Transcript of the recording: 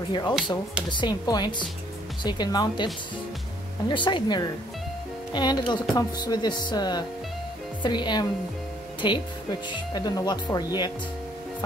Here also at the same points, so you can mount it on your side mirror. And it also comes with this 3M tape, which I don't know what for yet.